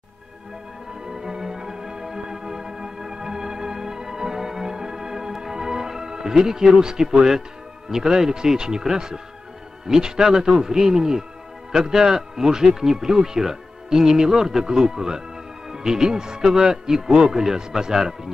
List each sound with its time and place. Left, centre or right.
1.0 s music: centre
6.8 s a man's voice: right